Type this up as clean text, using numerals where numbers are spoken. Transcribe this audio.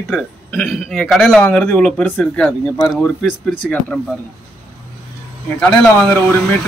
நீங்கள் கடையில் வாங்குறது இவ்வளோ பெருசு இருக்காது. இங்கே பாருங்கள், ஒரு பீஸ் பிரித்து காட்டுறேன் பாருங்கள். நீங்கள் கடையில் வாங்குற ஒரு மீட்ரு.